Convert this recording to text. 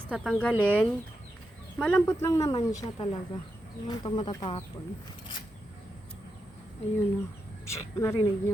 Tatanggalin. Malambot lang naman siya talaga. Ayan, ito matatapon. Ayun o. Narinig niyo.